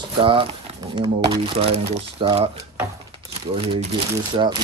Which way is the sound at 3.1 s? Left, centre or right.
Centre.